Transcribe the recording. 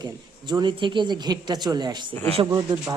Johnny থেকে যে ঘেরটা চলে আসছে, এসব গরুর দুধ।